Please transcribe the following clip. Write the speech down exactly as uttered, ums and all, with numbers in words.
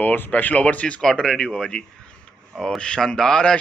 और special overseas का order ready हुआ जी और शानदार है।